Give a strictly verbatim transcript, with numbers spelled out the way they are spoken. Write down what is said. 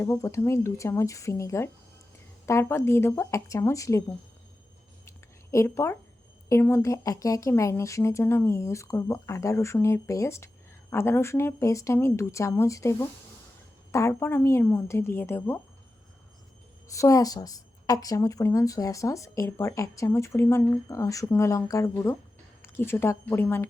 দেবো প্রথমেই দু চামচ ভিনিগার, তারপর দিয়ে দেবো এক চামচ লেবু। এরপর এর মধ্যে একে একে ম্যারিনেশনের জন্য আমি ইউজ করব আদা রসুনের পেস্ট। আদা রসুনের পেস্ট আমি দু চামচ দেব। তারপর আমি এর মধ্যে দিয়ে দেব সয়া সস, এক চামচ পরিমাণ সয়া সস। এরপর এক চামচ পরিমাণ শুকনো লঙ্কার গুঁড়ো, কিছুটা পরিমাণ।